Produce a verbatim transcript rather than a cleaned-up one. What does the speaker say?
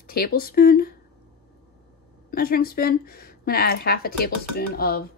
Tablespoon measuring spoon. I'm gonna add half a tablespoon of